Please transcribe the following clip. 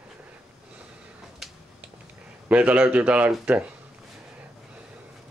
Meiltä löytyy täällä nyt.